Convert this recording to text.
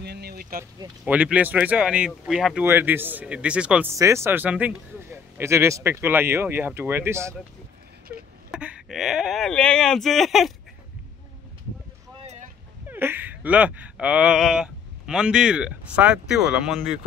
Holy place रहेछ। अनि we have to wear this. This is called cess or something. यो चाहिँ रेस्पेक्टको लागि हो। You have to wear this. ए ल्याङ्गा चाहिँ। ल, मन्दिर सायद त्यो होला मन्दिर।